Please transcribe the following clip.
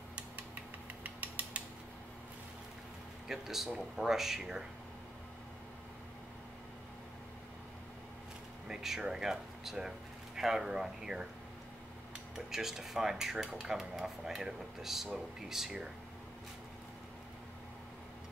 Get this little brush here. Make sure I got powder on here, but just a fine trickle coming off when I hit it with this little piece here.